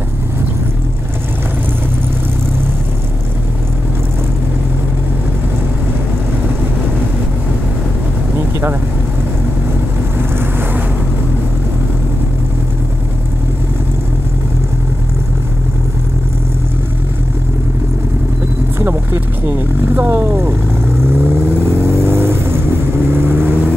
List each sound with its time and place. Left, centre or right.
18.8 s vehicle: right